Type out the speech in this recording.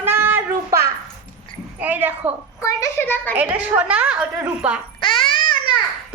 সোনা রূপা, এই দেখো। এটা সোনা, ওটা রূপা। না।